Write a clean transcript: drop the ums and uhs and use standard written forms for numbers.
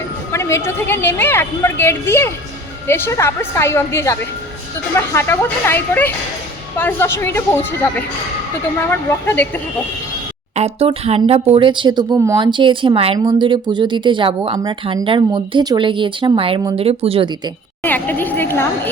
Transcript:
মানে মেট্রো থেকে নেমে 1 নম্বর গেট দিয়ে এসে তারপর স্কাই ওয়াক দিয়ে যাবে। তো তোমরা হাঁটা পথে নাই করে 5-10 মিনিটে পৌঁছে যাবে। তো তোমরা আমার ব্লগটা দেখতে থাকো। এত ঠান্ডা পড়েছে, তবু মন চেয়েছে মায়ের মন্দিরে পুজো দিতে যাব। আমরা ঠান্ডার মধ্যে চলে গিয়েছিলাম মায়ের মন্দিরে পুজো দিতে। একটা জিনিস দেখলাম।